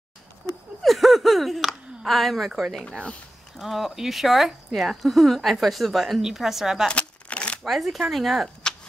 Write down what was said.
I'm recording now. Oh, you sure? Yeah. I pushed the button. You press the red button? Yeah. Why is it counting up?